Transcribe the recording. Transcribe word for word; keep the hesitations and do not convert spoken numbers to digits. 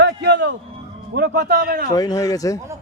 কি হলো? কোনো কথা হবে না। থ্রোইন হয়ে গেছে।